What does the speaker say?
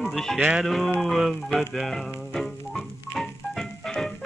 The shadow of a doubt.